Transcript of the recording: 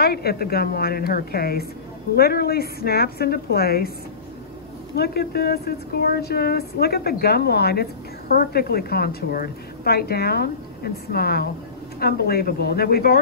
Right at the gumline in her case, literally snaps into place. Look at this, it's gorgeous. Look at the gum line, it's perfectly contoured. Bite down and smile. Unbelievable. Now we've already